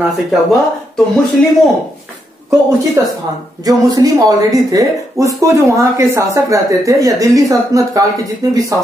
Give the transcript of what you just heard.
से क्या हुआ तो मुस्लिमों को उचित स्थान, जो मुस्लिम ऑलरेडी थे उसको जो वहां के शासक रहते थे या दिल्ली सल्तनत काल के जितने भी।